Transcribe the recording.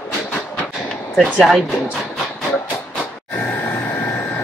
再加一点酒。